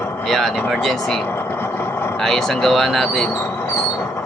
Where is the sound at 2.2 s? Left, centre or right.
Centre.